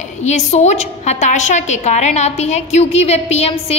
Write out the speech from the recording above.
ये सोच हताशा के कारण आती है क्योंकि वे पीएम से।